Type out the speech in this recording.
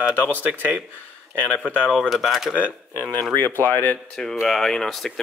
double stick tape, and I put that over the back of it and then reapplied it to, you know, stick the